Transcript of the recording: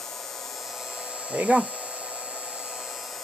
There you go.